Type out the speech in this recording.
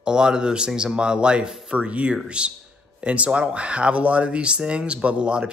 a lot of those things in my life for years. And so I don't have a lot of these things, but a lot of